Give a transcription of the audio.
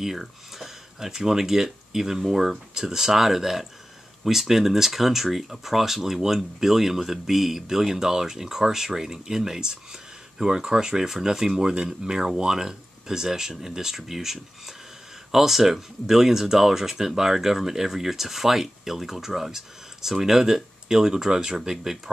Year. If you want to get even more to the side of that, we spend in this country approximately 1 billion with a B, billion dollars incarcerating inmates who are incarcerated for nothing more than marijuana possession and distribution. Also, billions of dollars are spent by our government every year to fight illegal drugs. So we know that illegal drugs are a big, big problem.